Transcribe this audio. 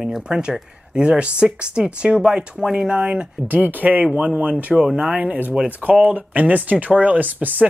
In your printer. These are 62 by 29, DK11209 is what it's called. And this tutorial is specific.